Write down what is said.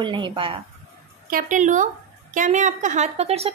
नहीं पाया। Captain Luo, क्या मैं आपका हाथ पकड़ सकता?